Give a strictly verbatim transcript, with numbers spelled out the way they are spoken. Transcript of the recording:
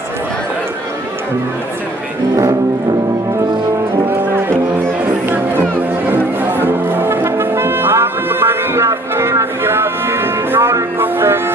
Ave Maria, piena di grazia, il Signore è con te.